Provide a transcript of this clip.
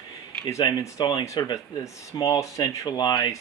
Is I'm installing sort of a small centralized